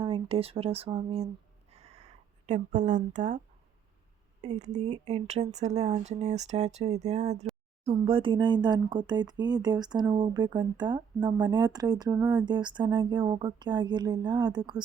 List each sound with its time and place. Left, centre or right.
0.0 s speech: right
1.7 s a sound: right
4.4 s speech: right